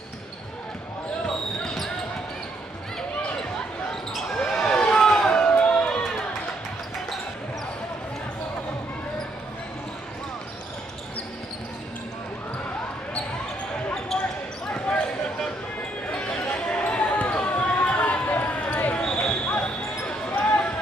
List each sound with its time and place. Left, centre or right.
1.2 s basketball bounce: centre
3.9 s basketball bounce: centre
14.1 s basketball bounce: centre
14.7 s basketball bounce: centre